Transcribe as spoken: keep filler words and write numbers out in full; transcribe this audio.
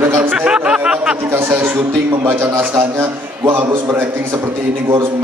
Rekan saya udah lewat ketika saya syuting membaca naskahnya, gue harus berakting seperti ini, gue harus.